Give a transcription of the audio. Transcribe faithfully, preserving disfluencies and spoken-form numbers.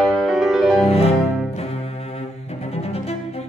(no speech)